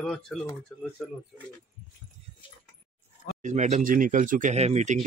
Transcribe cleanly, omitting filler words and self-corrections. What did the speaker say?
चलो चलो चलो चलो चलो। मैडम जी निकल चुके हैं मीटिंग।